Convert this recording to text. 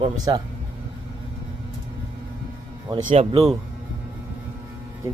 Isa. Ano siya blue.